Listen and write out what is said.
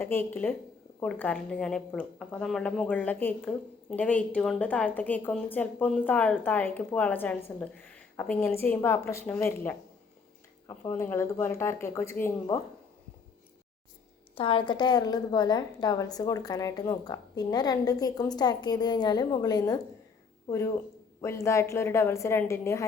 കേക്കിൽ കൊടുക്കാറുണ്ട് ഞാൻ എപ്പോഴും. അപ്പോൾ നമ്മളുടെ മുകളിലെ കേക്കിന്റെ വെയിറ്റ് കൊണ്ട് താഴത്തെ കേക്കൊന്ന് ചിലപ്പോൾ ഒന്ന് താഴേക്ക് പോകാനുള്ള ചാൻസ് ഉണ്ട്. അപ്പോൾ ഇങ്ങനെ ചെയ്യുമ്പോൾ ആ പ്രശ്നം വരില്ല. അപ്പോൾ നിങ്ങളിതുപോലെ ടയർ കേക്ക് വെച്ച് കഴിയുമ്പോൾ താഴത്തെ ടയറിൽ ഇതുപോലെ ഡബിൾസ് കൊടുക്കാനായിട്ട് നോക്കുക. പിന്നെ രണ്ട് കേക്കും സ്റ്റാക്ക് ചെയ്ത് കഴിഞ്ഞാൽ മുകളിൽ നിന്ന് ഒരു വലുതായിട്ടുള്ളൊരു ഡബിൾസ് രണ്ടിന്റെയും.